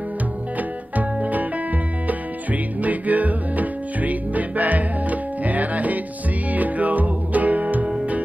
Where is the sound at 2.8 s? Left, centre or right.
Right.